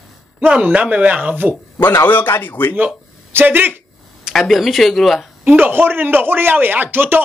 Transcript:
Nú a nǔ ná mɛ wɛ a nǎ vo. Bɔ nǎwe ɔ́ ka ɖi gwě. Nyɔ. Cédric. Abi ɔ́ mi có é gló a? Un ɖɔ xó ɖé ya we ajotɔ́.